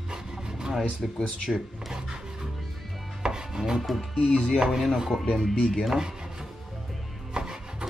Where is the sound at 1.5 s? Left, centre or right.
Centre.